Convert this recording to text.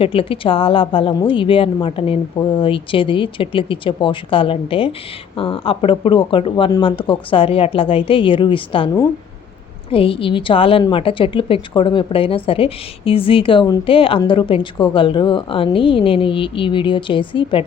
చెట్లకి చాలా బలము. ఇవే అన్నమాట నేను ఇచ్చేది చెట్లకి ఇచ్చే పోషకాలంటే. అప్పుడప్పుడు ఒక 1 మంత్కి ఒకసారి అట్లాగైతే ఎరువు ఇస్తాను. ఇవి చాలన్నమాట. చెట్లు పెంచుకోవడం ఎప్పుడైనా సరే ఈజీగా ఉంటే అందరూ పెంచుకోగలరు అని నేను ఈ వీడియో చేసి.